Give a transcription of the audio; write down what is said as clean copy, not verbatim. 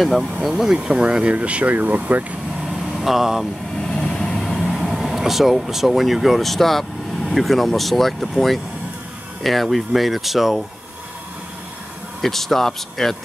And let me come around here, just show you real quick. So when you go to stop, you can almost select the point, and we've made it so it stops at